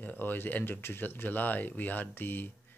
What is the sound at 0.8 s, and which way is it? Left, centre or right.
Speech, left.